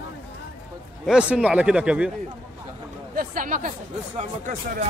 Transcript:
إيه سنة على كده كبير؟ لسه ما كسر. لسه ما كسر.